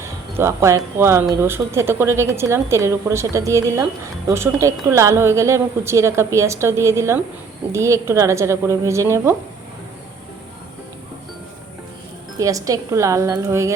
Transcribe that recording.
তো কয়েক কোয়া আমি রসুন থেতো করে রেখেছিলাম, তেলের উপরে সেটা দিয়ে দিলাম। রসুনটা একটু লাল হয়ে গেলে আমি কুচিয়ে রাখা পেঁয়াজটাও দিয়ে দিলাম। দিয়ে একটু নাড়াচাড়া করে ভেজে নেব। পেঁয়াজটা একটু লাল লাল হয়ে গেলে।